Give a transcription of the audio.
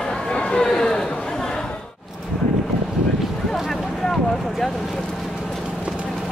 我还不知道我的手机要怎么。